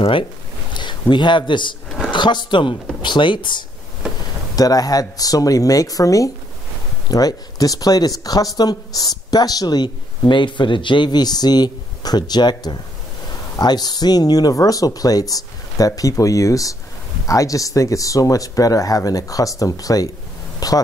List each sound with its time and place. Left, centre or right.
0.7 s speech: left
4.6 s a woman's voice: left
11.1 s speech: left
13.3 s speech: left